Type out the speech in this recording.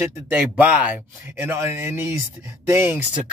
That they buy and these things to